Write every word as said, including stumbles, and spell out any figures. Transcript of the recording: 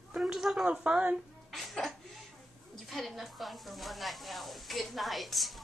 But I'm just having a little fun. You've had enough fun for one night now. Good night.